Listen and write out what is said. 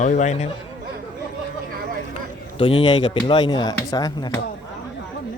เอาไว้นะครับ ตัวใหญ่ๆก็เป็นร้อยเนื้อซะนะครับ